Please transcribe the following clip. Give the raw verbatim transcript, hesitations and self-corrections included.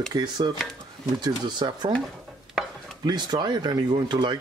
The kesar, which is the saffron. Please try it and you're going to like.